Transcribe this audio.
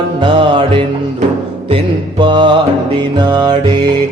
நாடென்றும் தென்பாண்டி நாடே.